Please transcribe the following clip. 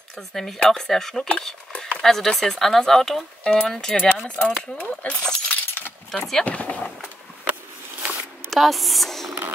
Das ist nämlich auch sehr schnuckig. Also das hier ist Annas Auto und Julianes Auto ist das hier. Das.